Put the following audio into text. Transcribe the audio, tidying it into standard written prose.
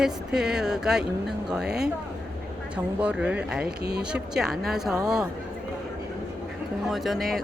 테스트가 있는 거에 정보를 알기 쉽지 않아서 공모전에.